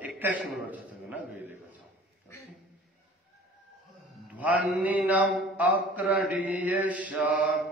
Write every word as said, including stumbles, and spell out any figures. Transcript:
एक्काइस नम्बर चर्चा गर्न गइरहेका छौँ। ध्वनिनम अक्रणीयस्य।